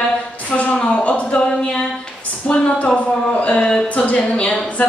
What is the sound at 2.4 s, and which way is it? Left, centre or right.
A woman's voice, left.